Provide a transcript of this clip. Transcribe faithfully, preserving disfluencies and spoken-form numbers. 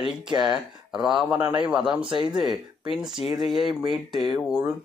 அழிக்க ராவணனை வதம் செய்து பின் சீதையை மீட்டு ஒழுக்க.